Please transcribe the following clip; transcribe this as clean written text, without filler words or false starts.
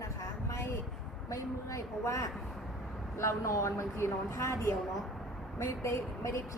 นะคะไม่เมื่อยเพราะว่า เรานอนบางทีนอนท่าเดียวเนาะไม่ได้